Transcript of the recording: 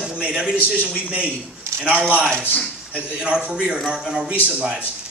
Made, every decision we've made in our lives, in our career, in our recent lives,